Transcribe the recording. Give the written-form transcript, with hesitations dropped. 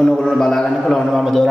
ඔයගොල්ලන්ට බලා ගන්න පුළුවන් මම දොර.